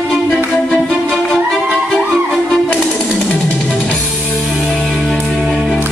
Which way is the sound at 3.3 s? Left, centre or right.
Left.